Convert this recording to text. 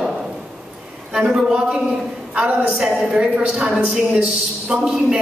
And I remember walking out on the set the very first time and seeing this spunky man.